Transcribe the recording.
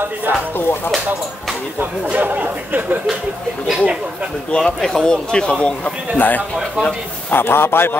3 ตัวครับ มีตัวผู้ หนึ่งตัวครับไอ้เขาวงชื่อเขาวงครับ ไหน พาไป